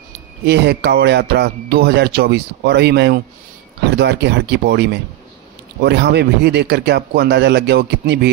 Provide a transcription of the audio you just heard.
ये है कांवड़ यात्रा 2024 और अभी मैं हूँ हरिद्वार के हर की पौड़ी में। और यहाँ पे भीड़ देख करके आपको अंदाज़ा लग गया हो कितनी भीड़।